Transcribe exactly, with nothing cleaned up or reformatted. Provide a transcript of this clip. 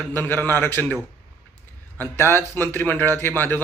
धनगरांना आरक्षण देऊ. आणि त्याच मंत्रिमंडळात हे महादेव.